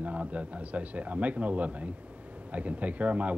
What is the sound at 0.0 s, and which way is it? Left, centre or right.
Speech, right.